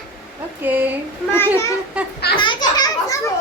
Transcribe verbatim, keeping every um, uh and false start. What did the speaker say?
Okay. माझ्या माझ्या.